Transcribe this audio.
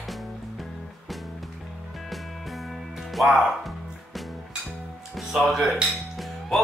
Wow, so good. Well,